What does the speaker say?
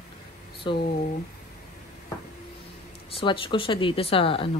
So, swatch ko siya dito sa ano.